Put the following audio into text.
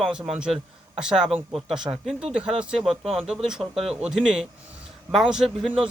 বাংলাদেশের মানুষের আশা এবং প্রত্যাশা। কিন্তু দেখা যাচ্ছে বর্তমান অন্তর্বর্তী সরকারের অধীনে বাংলাদেশের বিভিন্ন